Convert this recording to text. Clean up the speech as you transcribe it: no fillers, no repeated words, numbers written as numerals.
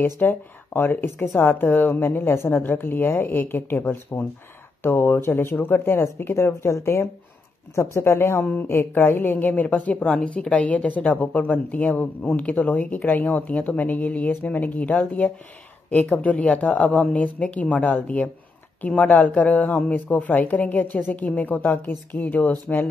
Paste है और इसके साथ मैंने लहसुन अदरक लिया है 1-1 टेबल स्पून। तो चले शुरू करते हैं, रेसिपी की तरफ चलते हैं। सबसे पहले हम एक कढ़ाई लेंगे। मेरे पास ये पुरानी सी कढ़ाई है, जैसे ढाबों पर बनती है वो, उनकी तो लोहे की कढ़ाइयाँ होती हैं, तो मैंने ये ली है। इसमें मैंने घी डाल दिया है 1 कप जो लिया था। अब हमने इसमें कीमा डाल दिया। कीमा डालकर हम इसको फ्राई करेंगे अच्छे से कीमे को, ताकि इसकी जो स्मेल।